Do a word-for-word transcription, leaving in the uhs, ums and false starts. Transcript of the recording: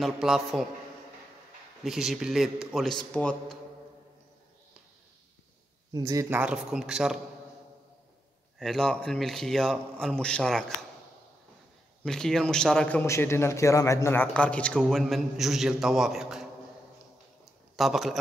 ال plafond اللي كيجي بال L E D و les spots. نزيد نعرفكم أكثر على الملكية المشتركة. الملكية المشتركة مشاهدينا الكرام، عندنا العقار كيتكون من جوج ديال الطوابق. الطابق.